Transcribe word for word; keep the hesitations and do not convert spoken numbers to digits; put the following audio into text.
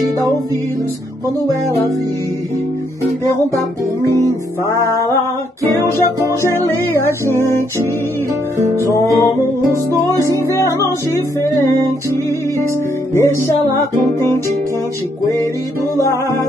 Dá ouvidos quando ela vir perguntar por mim, fala que eu já congelei a gente. Somos dois invernos diferentes. Deixa ela contente, quente, com ele do lado.